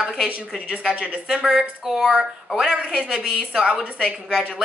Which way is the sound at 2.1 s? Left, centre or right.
Centre.